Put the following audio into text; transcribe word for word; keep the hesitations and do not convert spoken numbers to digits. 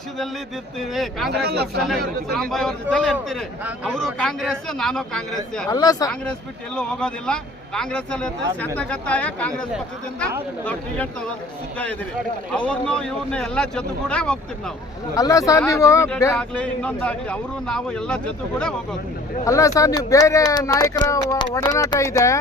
ಪಕ್ಷದಲ್ಲಿ ಇರ್ತೀವಿ, ಕಾಂಗ್ರೆಸ್ ಪಕ್ಷದಲ್ಲಿ ಸಾಂಬಾಯ್ ಅವ್ರ ಜೊತೆಲೆ ಇರ್ತೀರಿ. ಅವರು ಕಾಂಗ್ರೆಸ್, ನಾನು ಕಾಂಗ್ರೆಸ್. ಅಲ್ಲ ಸರ್. ಕಾಂಗ್ರೆಸ್ ಬಿಟ್ಟು ಎಲ್ಲೂ ಹೋಗೋದಿಲ್ಲ. ಕಾಂಗ್ರೆಸ್ ಅಲ್ಲಿ ಇರ್ತೀವಿ. ಶತಗತಾಯ ಕಾಂಗ್ರೆಸ್ ಪಕ್ಷದಿಂದ ನಾವು ಟಿಕೆಟ್ ತಗೋ ಸಿದ್ಧ ಇದೀವಿ. ಅವ್ರನ್ನು ಇವ್ರನ್ನ ಎಲ್ಲ ಜೊತೆ ಕೂಡ ಹೋಗ್ತೀವಿ ನಾವು. ಅಲ್ಲ ಸರ್, ನೀವು ಟಿಕೆಟ್ ಆಗ್ಲಿ ಇನ್ನೊಂದಾಗ್ಲಿ, ಅವರು ನಾವು ಎಲ್ಲ ಜೊತೆ ಕೂಡ ಹೋಗೋದು. ಅಲ್ಲ ಸರ್, ನೀವು ಬೇರೆ ನಾಯಕರ ಒ- ಒಡನಾಟ ಇದೆ.